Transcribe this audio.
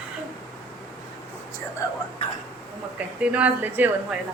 मग काय, 3 वाजले जेवण व्हायला.